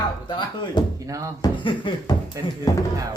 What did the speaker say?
แต่ว่าเฮ้ย พี่น้อง เป็นคือข่าว